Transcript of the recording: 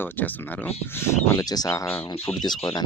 వచ్చేస్తున్నారు. వాళ్ళు వచ్చేసి ఆహారం ఫుడ్ తీసుకోవడానికి.